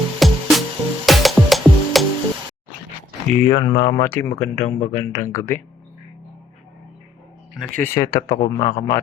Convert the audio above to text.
Iyon mga kamatik, magandang magandang gabi. Nagsiset up ako mga kamatik.